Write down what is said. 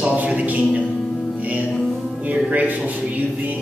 All for the kingdom. And we are grateful for you being.